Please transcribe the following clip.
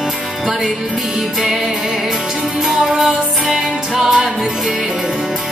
But it'll be back tomorrow, same time again.